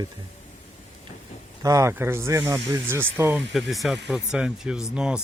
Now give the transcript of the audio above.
Так, резина Bridgestone 50% знос.